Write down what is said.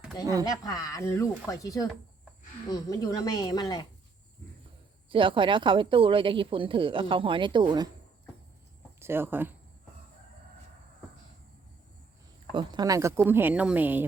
ได้หันแล้วผ่านลูกข่อยชื่อๆมันอยู่นะแม่มันแหละ เสือข่อยแล้วเขาไปตู้เลยจะขี้ฝุ่นถือเอาเขาหอยในตู้นะ เสือข่อย โอ้ทางนั้นก็กุ้มแหนนมแม่อยู่